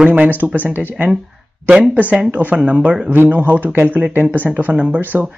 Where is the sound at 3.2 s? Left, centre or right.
Right.